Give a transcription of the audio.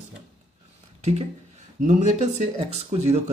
1, ठीक है। न्यूमरेटर से x को जीरो।